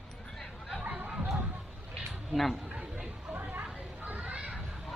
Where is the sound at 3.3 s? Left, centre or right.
Right.